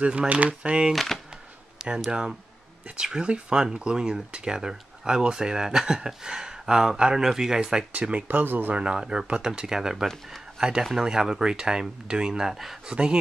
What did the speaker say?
Is my new thing, and it's really fun gluing it together. I will say that. I don't know if you guys like to make puzzles or not, or put them together, but I definitely have a great time doing that. So thank you.